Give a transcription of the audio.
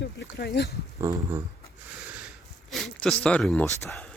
Теплі края. Ага. Це старий мост.